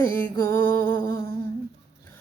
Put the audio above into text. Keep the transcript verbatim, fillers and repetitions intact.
গো।